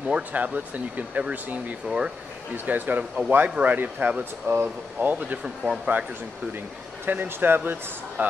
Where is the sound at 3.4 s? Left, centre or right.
Right.